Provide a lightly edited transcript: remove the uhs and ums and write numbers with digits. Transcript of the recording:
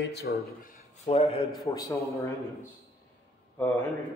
Or flathead four-cylinder engines. Henry.